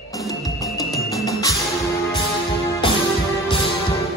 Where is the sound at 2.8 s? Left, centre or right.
Centre.